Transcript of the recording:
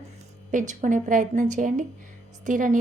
పెంచుకునే ప్రయత్నం చేయండి. స్థిర.